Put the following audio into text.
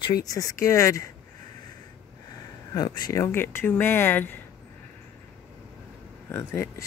Treats us good. Hope she don't get too mad.